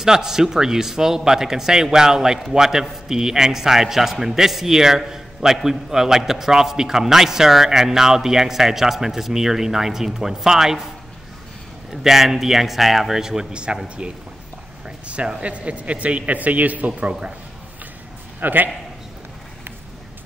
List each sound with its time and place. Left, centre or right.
0.0 s a man's voice: centre
11.9 s a man's voice: centre
14.9 s speech: right
18.4 s a man's voice: right